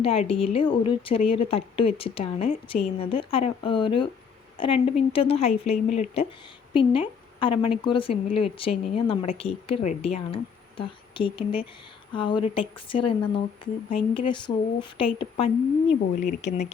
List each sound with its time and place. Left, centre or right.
0.0 s a woman's voice: left